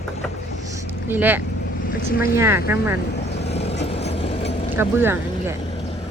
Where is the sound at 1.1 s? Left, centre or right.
Centre.